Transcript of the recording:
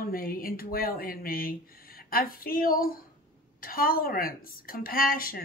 Me and dwell in me. I feel tolerance, compassion.